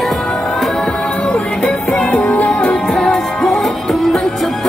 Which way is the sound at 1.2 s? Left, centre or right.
Centre.